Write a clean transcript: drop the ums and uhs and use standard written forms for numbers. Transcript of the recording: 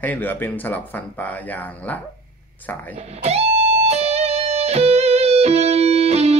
ให้เหลือเป็นสลับฟันปลาอย่างละ สาย